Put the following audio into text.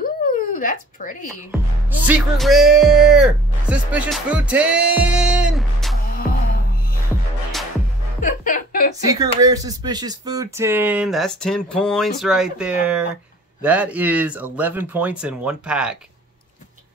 Ooh, that's pretty. Secret rare! Suspicious Food Tin! Oh. Secret rare Suspicious Food Tin. That's 10 points right there. That is 11 points in one pack.